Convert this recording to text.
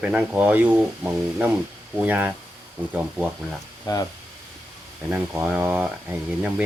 ไปนั่งขออยู่หม่องน้ำปูยาหม่องจอมปลวกพุ่นล่ะ ครับ ไปนั่งขอให้เห็นยามเว